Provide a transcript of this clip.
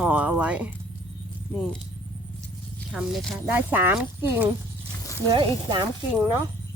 ห่อเอาไว้ นี่ ทำไหมคะ ได้3กิ่ง เหลืออีก3กิ่งเนาะ